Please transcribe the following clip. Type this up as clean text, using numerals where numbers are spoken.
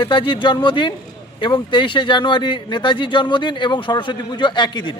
নেতাজির জন্মদিন এবং 23শে জানুয়ারি নেতাজির জন্মদিন এবং সরস্বতী পুজো একই দিনে।